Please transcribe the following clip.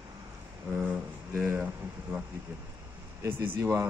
De acum câteva clipe. Este ziua.